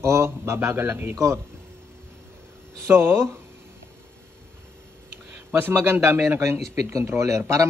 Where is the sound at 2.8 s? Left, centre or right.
Right.